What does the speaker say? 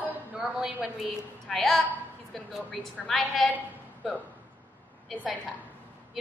Normally when we tie up, he's gonna go reach for my head, boom, inside tie.